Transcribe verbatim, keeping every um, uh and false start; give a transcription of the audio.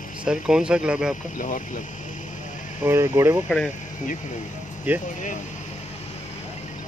Sir कौन सा club है आपका? लाहौर क्लब। और घोड़े वो खड़े हैं? ये खड़े हैं। ये? हाँ।